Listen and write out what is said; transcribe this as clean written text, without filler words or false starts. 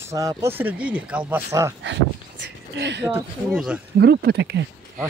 Посередине колбаса. Это кукуруза. Группа такая. А?